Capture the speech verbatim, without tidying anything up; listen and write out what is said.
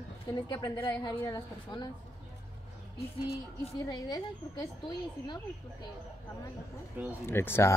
Tienes que aprender a dejar ir a las personas. Y si, y si regresas porque es tuya, y si no, pues porque jamás lo fue. Exacto.